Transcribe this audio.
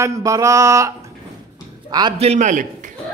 براء عبد الملك.